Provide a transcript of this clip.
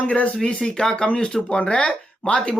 Congress, Visika, communist போன்ற மதிமுக.